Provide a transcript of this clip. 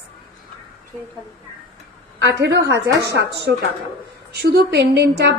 18,700 টাকা। শুধু পেন্ডেন্টটা।